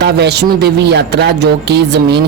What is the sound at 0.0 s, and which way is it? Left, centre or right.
Speech, right.